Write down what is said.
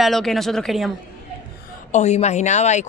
Lo que nosotros queríamos. ¿Os imaginabais?